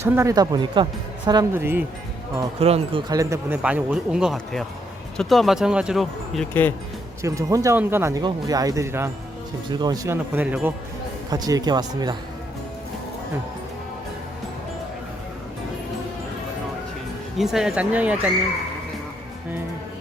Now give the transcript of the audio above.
첫날이다 보니까 사람들이 그런 그 관련된 분에 많이 온 것 같아요. 저 또한 마찬가지로 이렇게 지금 저 혼자 온 건 아니고 우리 아이들이랑 지금 즐거운 시간을 보내려고 같이 이렇게 왔습니다. 응. 인사해야지, 안녕해야지, 안녕. 네.